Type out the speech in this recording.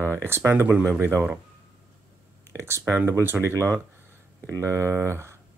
Expandable memory தான் வரும். Expandable சொல்லிக்கலாம், இல்லை.